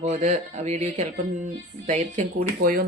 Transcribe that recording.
അപ്പോൾ ഇത് വീഡിയോയ്ക്ക് അല്പം ദൈർഘ്യം കൂടിപ്പോയോ.